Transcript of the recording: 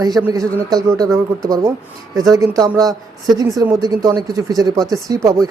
হিসাব নিকাশের জন্য ক্যালকুলেটর ব্যবহার করতে পারবো। এছাড়া কিন্তু আমরা সেটিংসের মধ্যে কিন্তু অনেক কিছু ফিচারে পাচ্ছি, সিরি পাবো।